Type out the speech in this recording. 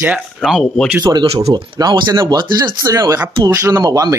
然后我去做这个手术，然后我现在我自认为还不是那么完美。